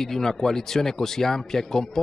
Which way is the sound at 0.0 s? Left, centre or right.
Centre.